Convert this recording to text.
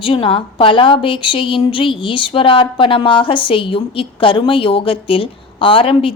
அர்ஜுனா, பலாபேக்ஷையின்றி ஈஸ்வரார்ப்பணமாகச் செய்யும் இக்கர்ம யோகத்தில் ஆரம்பித்து.